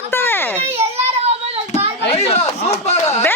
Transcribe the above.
ಆಗ್ತವೆ.